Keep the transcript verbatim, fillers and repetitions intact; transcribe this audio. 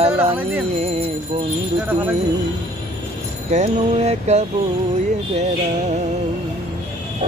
নিয়ে বন্ধু তুমি কেন একা বয়ে বেড়াও?